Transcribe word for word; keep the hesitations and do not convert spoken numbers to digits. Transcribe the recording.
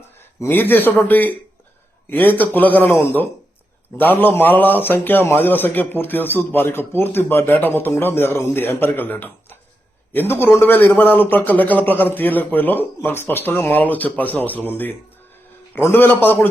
మీరు చేసినటువంటి ఏదైతే కులగణన ఉందో దానిలో మాలల సంఖ్య, మాదిగల సంఖ్య పూర్తి తెలుసు. వారి యొక్క పూర్తి బ- డేటా మొత్తం కూడా మీ దగ్గర ఉంది, ఎంపరికల్ డేటా. ఎందుకు రెండు వేల ఇరవై నాలుగు ప్రకారం లెక్కల ప్రకారం తీయలేకపోయాలో మాకు స్పష్టంగా మాలలో చెప్పాల్సిన అవసరం ఉంది. రెండు వేల పదకొండు.